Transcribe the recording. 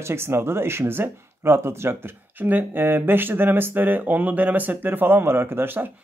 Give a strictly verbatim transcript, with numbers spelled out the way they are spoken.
Gerçek sınavda da işimizi rahatlatacaktır. Şimdi beşli deneme setleri, onlu deneme setleri falan var arkadaşlar.